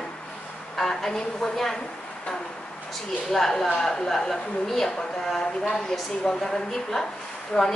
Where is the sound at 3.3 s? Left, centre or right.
Centre.